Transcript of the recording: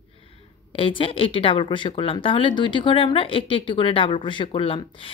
এই যে একটি ডাবল ক্রোশে করলাম। তাহলে দুইটি ঘরে আমরা একটি একটি করে ডাবল ক্রোশে করলাম।